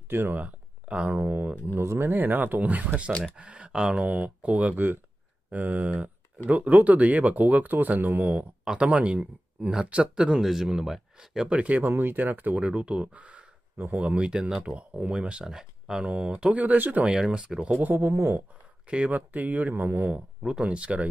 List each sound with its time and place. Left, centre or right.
0.1 s speech: right
0.4 s speech: right
1.8 s speech: right
2.1 s speech: right
8.6 s speech: centre
12.6 s speech: centre
17.1 s speech: centre
17.7 s speech: right
18.9 s speech: right
20.2 s speech: centre